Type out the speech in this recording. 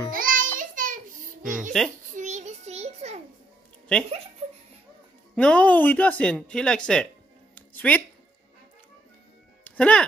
See? Sweet, sweet one. See? No, he doesn't. He likes it. Sweet? Sana?